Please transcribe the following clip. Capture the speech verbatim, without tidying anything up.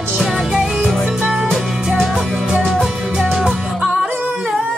Your gates, you, you, you ought to know.